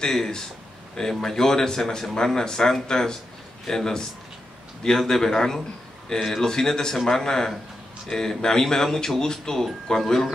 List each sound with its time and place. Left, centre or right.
0.0 s speech: centre